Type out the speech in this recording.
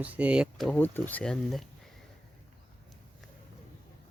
છે, એક તો હોતું છે અંદર.